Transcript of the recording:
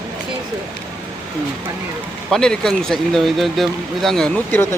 பன்னீர் இருக்குங்க சார். இந்த இது இது இதாங்க 125.